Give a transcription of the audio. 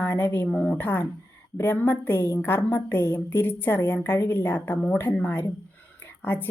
ബ്രഹ്മജ്ഞാനവിമൂഢാൻ ബ്രഹ്മത്തെയും കർമ്മത്തെയും തിരിച്ചറിയാൻ കഴിവില്ലാത്ത മൂഢന്മാരും.